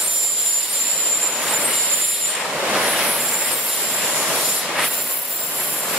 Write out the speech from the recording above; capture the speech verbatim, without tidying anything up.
(no speech)